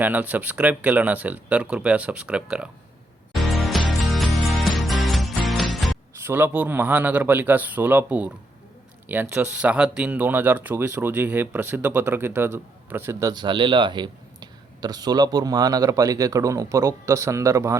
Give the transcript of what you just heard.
Channel subscribe केलं नसेल तर कृपया सबस्क्राईब करा. सोलापूर महानगरपालिका सोलापूर यांचं 6/3/2024 रोजी हे प्रसिद्ध पत्रक इथं प्रसिद्ध झालेलं आहे. तर सोलापूर महानगरपालिकेकडून उपरोक्त संदर्भात.